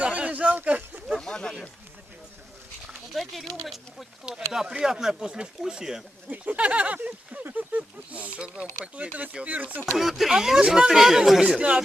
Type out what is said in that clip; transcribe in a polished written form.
Не жалко. Ну дайте рюмочку хоть кто-то. Да, приятное послевкусие. Что там пакетики? Внутри, изнутри.